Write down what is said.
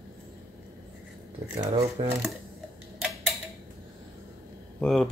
Get that open. A little